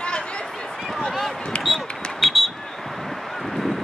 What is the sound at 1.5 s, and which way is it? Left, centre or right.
Basketball bounce, left.